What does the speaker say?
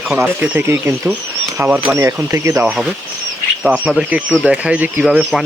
এখন আজকে থেকেই কিন্তু খাবার পানি এখন থেকেই দেওয়া হবে। তো আপনাদেরকে একটু দেখাই যে কিভাবে পানি।